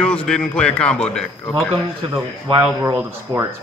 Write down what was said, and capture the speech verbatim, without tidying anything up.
Didn't play a combo deck. Okay. Welcome to the wild world of sports.